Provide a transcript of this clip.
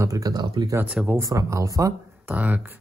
Napríklad aplikácia Wolfram Alpha, tak.